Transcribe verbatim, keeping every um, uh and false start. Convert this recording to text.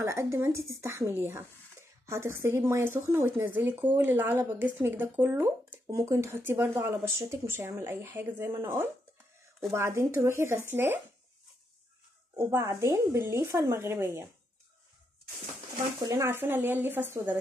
على قد ما انت تستحمليها. هتغسليه بميه سخنة وتنزلي كل اللي على جسمك ده كله، وممكن تحطيه برده على بشرتك مش هيعمل اي حاجة زي ما أنا قلت. وبعدين تروحي غسلاه، وبعدين بالليفه المغربية، طبعا كلنا عارفينها اللي هي الليفه السوداء.